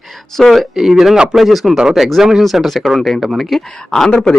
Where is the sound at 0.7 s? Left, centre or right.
Centre.